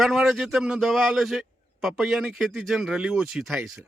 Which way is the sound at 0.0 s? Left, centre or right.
Centre.